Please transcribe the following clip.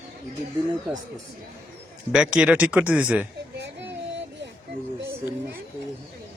ঈদের দিনেও কাজ করছে। ব্যাগ কি এটা ঠিক করতে দিছে? এই যে চেন নষ্ট হয়ে গেছে।